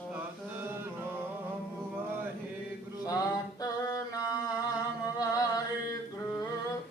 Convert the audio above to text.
Satnam Waheguru. Satnam Waheguru.